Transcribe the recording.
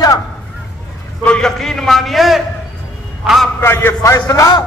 तो यकीन मानिए आपका ये फैसला।